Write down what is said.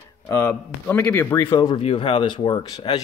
Let me give you a brief overview of how this works. As